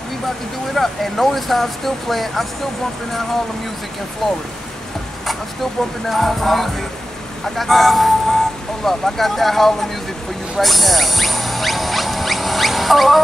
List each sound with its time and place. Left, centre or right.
0.7 s speech: centre
5.2 s speech: centre
10.6 s a sound: centre